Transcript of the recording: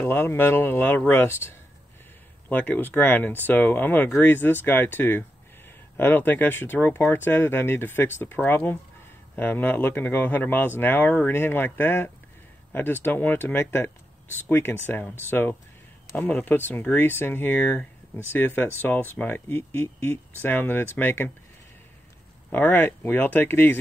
A lot of metal and a lot of rust, like it was grinding. So I'm going to grease this guy too. I don't think I should throw parts at it. I need to fix the problem. I'm not looking to go 100 miles an hour or anything like that. I just don't want it to make that squeaking sound. So I'm going to put some grease in here and see if that solves my eat, eat, eat sound that it's making. All right, we all take it easy.